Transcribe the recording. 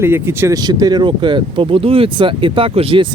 Які через 4 роки побудуються, і також є.